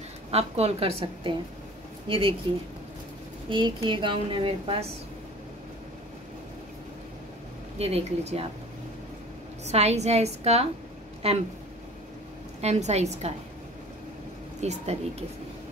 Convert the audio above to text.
आप कॉल कर सकते हैं। ये देखिए, एक ये गाउन है मेरे पास, ये देख लीजिए आप। साइज है इसका एम साइज का है, इस तरीके से।